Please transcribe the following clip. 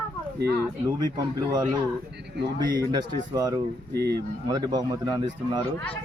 ఈ లూబీ పంపులు వాళ్ళు, లూబీ ఇండస్ట్రీస్ వారు ఈ మొదటి బహుమతిని అందిస్తున్నారు.